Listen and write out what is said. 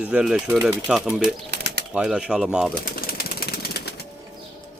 Sizlerle şöyle bir takım bir paylaşalım abi.